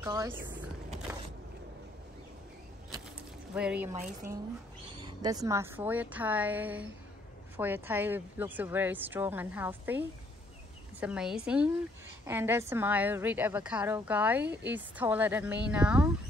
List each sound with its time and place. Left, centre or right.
0.0 s speech: centre
1.1 s vehicle: centre
3.5 s a woman's voice: centre
3.9 s a woman's voice: right
5.0 s a woman's voice: centre